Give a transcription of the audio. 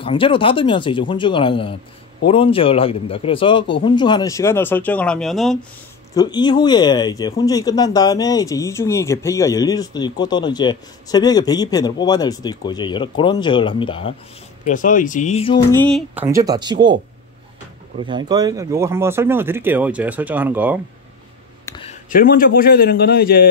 강제로 닫으면서 이제 훈증을 하는 그런 제어를 하게 됩니다. 그래서 그 훈증하는 시간을 설정을 하면은 그 이후에 이제 훈증이 끝난 다음에 이제 이중이 개폐기가 열릴 수도 있고 또는 이제 새벽에 배기팬을 뽑아낼 수도 있고 이제 여러 그런 제어를 합니다. 그래서 이제 이중이 강제로 닫히고 그렇게 하니까 요거 한번 설명을 드릴게요. 이제 설정하는 거. 제일 먼저 보셔야 되는 거는 이제